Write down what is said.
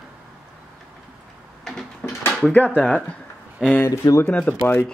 We've got that, and if you're looking at the bike,